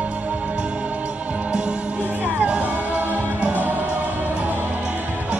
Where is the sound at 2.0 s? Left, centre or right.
Right.